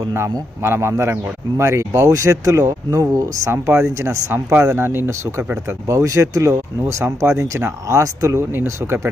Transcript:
ఉన్నాము మనమందరం కూడా. మరి భవిష్యత్తులో నువ్వు సంపాదించిన సంపాదన నిన్ను సుఖపెడుతుంది. భవిష్యత్తులో నువ్వు సంపాదించిన ఆస్తులు నిన్ను సుఖపెడతాయి.